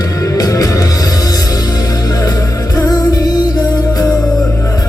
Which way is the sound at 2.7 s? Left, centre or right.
Left.